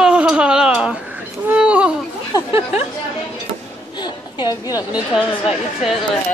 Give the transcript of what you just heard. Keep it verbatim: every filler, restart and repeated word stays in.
I hope you're not going to tell them about your turtle head.